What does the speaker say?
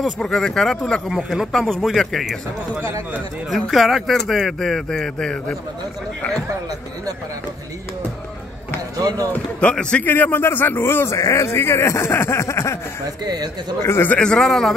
Porque de carátula como que no estamos muy de aquellas. Un carácter de... Para la aspirina, para Rogelillo, para Chino. No, sí quería mandar saludos, él, sí quería. Es que es rara la